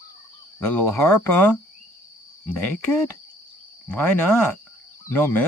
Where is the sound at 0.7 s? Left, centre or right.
Centre.